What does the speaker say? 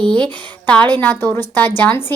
ತಾಳಿನ ತೋರಿಸ್ತಾ ಝಾನ್ಸಿ.